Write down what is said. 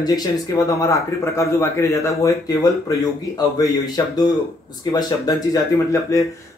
Conjunction. इसके बाद हमारा आखिरी प्रकार जो बाकी रह जाता है वो है केवल प्रयोगी अव्यय शब्द। उसके बाद शब्दांची जाती मतलब अपने।